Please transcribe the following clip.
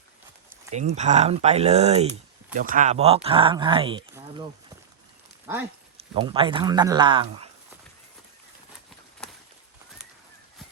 เอ็งพามันไปเลย เดี๋ยวข้าบอกทางให้ ได้ครับลุง ไป ลงไปทางด้านล่าง